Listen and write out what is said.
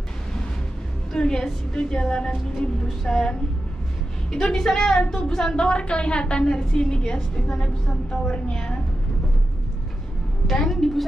Tuh guys, itu jalanan mini Busan. Itu di sana tuh Busan Tower kelihatan dari sini guys. Di sana Busan Towernya. Dan di Busan